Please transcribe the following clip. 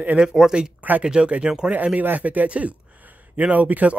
And if they crack a joke at Jim Cornette, I may laugh at that too. You know, because